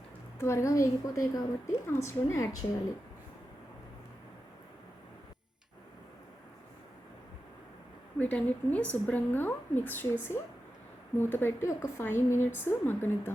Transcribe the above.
త్వరగా వేగిపోతాయి కాబట్టి లాస్ట్లోనే యాడ్ చేయాలి. వీటన్నిటిని శుభ్రంగా మిక్స్ చేసి మూత పెట్టి ఒక 5 మినిట్స్ మగ్గనిద్దాం.